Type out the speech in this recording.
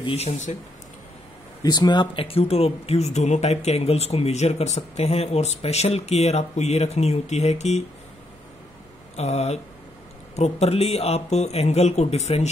Deviation से। इसमें आप एक्यूट और ऑब्ट्यूज दोनों टाइप के एंगल्स को मेजर कर सकते हैं और स्पेशल केयर आपको ये रखनी होती है कि प्रॉपरली आप एंगल को डिफरेंशिएट।